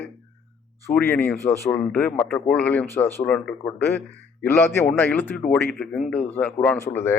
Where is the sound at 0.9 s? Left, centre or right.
Centre.